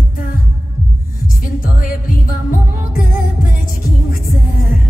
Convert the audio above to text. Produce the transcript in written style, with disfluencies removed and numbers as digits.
Świętojebliwa mogę być kim chcę.